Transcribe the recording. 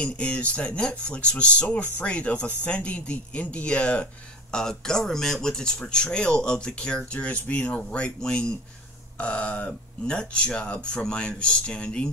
Is that Netflix was so afraid of offending the India government with its portrayal of the character as being a right-wing nut job, from my understanding.